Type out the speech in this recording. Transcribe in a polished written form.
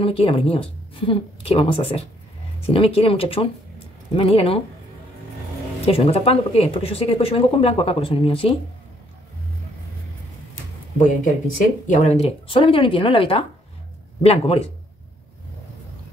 No me quiere, amores míos. ¿Qué vamos a hacer? Si no me quiere, muchachón, de manera, ¿no? Yo vengo tapando, ¿por qué? Porque yo sé que después yo vengo con blanco acá, corazones míos, ¿sí? Voy a limpiar el pincel y ahora vendré. Solamente lo limpié, no la veta. Blanco, amores.